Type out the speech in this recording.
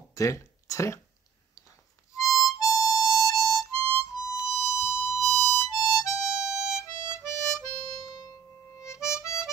Del 3.